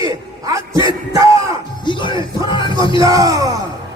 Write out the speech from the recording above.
않겠다! 이걸 선언하는 겁니다.